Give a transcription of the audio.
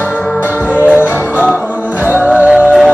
Hell for love.